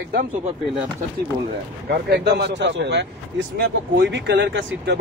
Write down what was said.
एकदम sofa fail है, आप सच्ची बोल रहे हैं, घर का एकदम अच्छा सोफा है। इसमें आपको कोई भी कलर का सीट कवर।